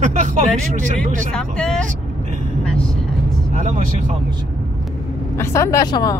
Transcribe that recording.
خاموش روشن داریم می‌ریم به روشن سمت خاموش. مشهد. الان ماشین خاموشه. احسن بر شما.